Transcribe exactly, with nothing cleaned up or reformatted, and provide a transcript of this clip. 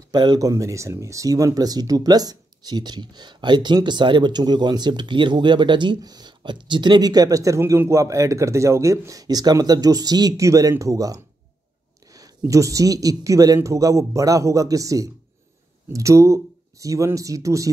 Parallel combination में, C one plus C two plus C three. I think सारे बच्चों को कॉन्सेप्ट clear हो गया बेटा जी। जितने भी कैपेसिटर होंगे उनको आप ऐड करते जाओगे, इसका मतलब जो सी इक्विवेलेंट होगा, जो सी इक्विवेलेंट होगा वो बड़ा होगा किससे, जो C one C two C.